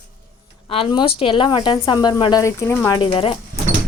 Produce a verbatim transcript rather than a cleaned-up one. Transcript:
Almost ಎಲ್ಲ mutton sambar ಮಾಡೋ ರೀತಿಯೇ ಮಾಡಿದ್ದಾರೆ.